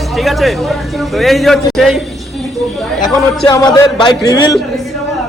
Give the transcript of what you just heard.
ঠিক আছে? তো এই যে হচ্ছে সেই, এখন হচ্ছে আমাদের বাইক রিভিল।